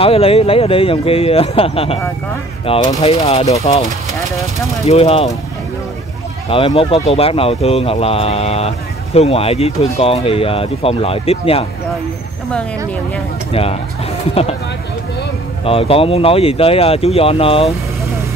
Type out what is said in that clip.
Áo lấy ra đi nhiều khi. Rồi có. Rồi con thấy được không? Dạ được, cảm ơn. Vui không? Dạ, vui. Rồi mai mốt có cô bác nào thương hoặc là thương ngoại với thương con thì chú Phong lại tiếp nha. Rồi, cảm ơn em nhiều nha. Dạ. Rồi con có muốn nói gì tới chú John không?